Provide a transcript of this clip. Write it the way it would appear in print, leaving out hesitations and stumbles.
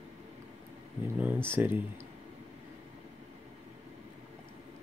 Nimanseri.